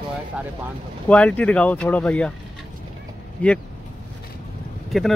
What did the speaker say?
550। Quality दिखाओ थोड़ा भैया, ये कितने?